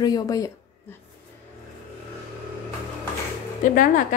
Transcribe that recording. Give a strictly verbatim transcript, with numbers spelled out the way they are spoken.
Ryobi ạ. Tiếp đến là.